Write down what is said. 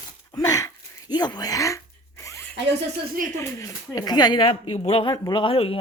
엄마, 이거 뭐야? 아, 여기서 쓰레기통. 그게 아니라 이거 뭐라고 하려고.